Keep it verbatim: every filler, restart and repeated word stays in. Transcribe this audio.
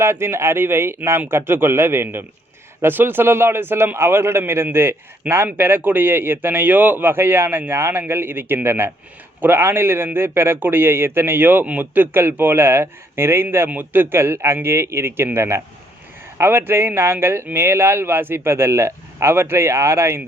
இஸ்லாத்தின் அறிவை நாம் கற்றுக்கொள்ள வேண்டும். ரசூல் ஸல்லல்லாஹு அலைஹி வஸல்லம் அவர்களிடமிருந்து நாம் பெறக்கூடிய எத்தனையோ வகையான ஞானங்கள் இருக்கின்றன. குர்ஆனிலிருந்து பெறக்கூடிய எத்தனையோ முத்துக்கள் போல நிறைந்த முத்துக்கள் அங்கே இருக்கின்றன. அவற்றை நாங்கள் மேலால் வாசிப்பதல்ல, அவற்றை ஆராய்ந்து.